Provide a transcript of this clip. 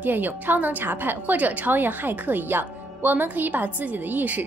电影《超能查派》或者《超验骇客》一样，我们可以把自己的意识。